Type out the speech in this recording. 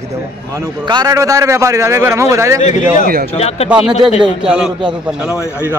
का रेट बता रहे व्यापारी साहब, एक बार हमें बता दे। हमने देख ले 41 रुपया तो ऊपर। चलो भाई।